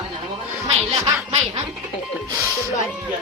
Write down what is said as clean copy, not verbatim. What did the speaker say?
ไม่แล้วฮะไม่ฮะ เรียบร้อย